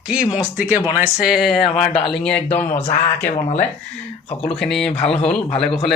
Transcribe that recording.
কি মস্তিকে বনাইছে আমাৰ ডাৰ্লিঙে, একদম মজাকে বনালে। সকলোখিনি ভাল হ'ল, ভালে কুশলে।